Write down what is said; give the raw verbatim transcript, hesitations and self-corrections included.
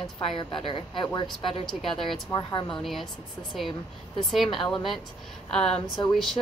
Fire better. It works better together. It's more harmonious. It's the same, the same element. Um, so we should.